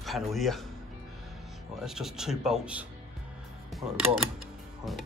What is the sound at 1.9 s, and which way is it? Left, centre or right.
Speech, centre.